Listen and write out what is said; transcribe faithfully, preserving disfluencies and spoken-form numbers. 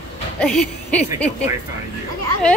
I'll take the life out of you.